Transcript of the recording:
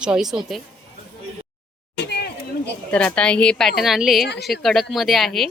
Choice होते. तर आता हे पॅटर्न आणले असे कडकमध्ये आहे.